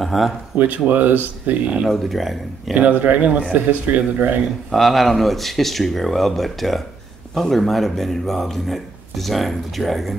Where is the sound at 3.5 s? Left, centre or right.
Right.